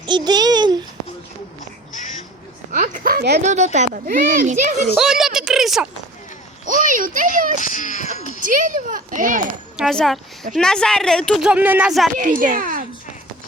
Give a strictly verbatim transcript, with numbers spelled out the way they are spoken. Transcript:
Іди. Я йду до тебе. Мене нік. О, ля ти крыса. Ой, ударилась об дерево. Э, Назар. Назар, тут за мною Назар піде.